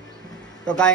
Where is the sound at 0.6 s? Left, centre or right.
Centre.